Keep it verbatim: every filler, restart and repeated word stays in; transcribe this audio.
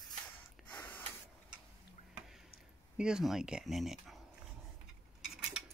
He doesn't like getting in it.